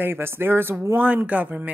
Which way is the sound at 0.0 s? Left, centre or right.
Right.